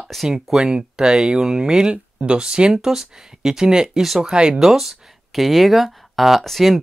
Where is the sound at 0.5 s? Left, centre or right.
Centre.